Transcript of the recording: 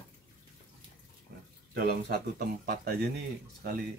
Nah, dalam satu tempat aja nih sekali.